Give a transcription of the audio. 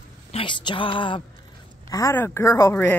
Nice job. Atta girl, Ridge.